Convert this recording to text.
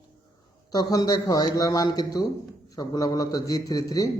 তখন দেখো এগুলোর মান কিন্তু সবগুলো মূলত G33।